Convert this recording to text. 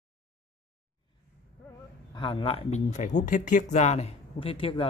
Hàn lại mình phải hút hết thiếc ra này, hút hết thiếc ra.